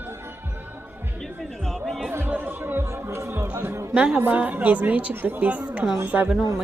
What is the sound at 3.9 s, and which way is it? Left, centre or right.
A woman's voice, right.